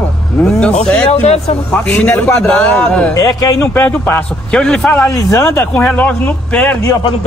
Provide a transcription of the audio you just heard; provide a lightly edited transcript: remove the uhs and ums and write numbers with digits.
Não. O chinelo dele, seu chinelo quadrado. É que aí não perde o passo. Se eu lhe falar, eles andam com o relógio no pé ali, ó, pra não